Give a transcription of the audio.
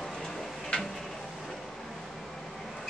(no speech)